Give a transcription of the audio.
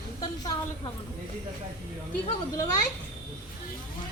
তাহলে খাবো না। কি খাবো দুলা ভাই?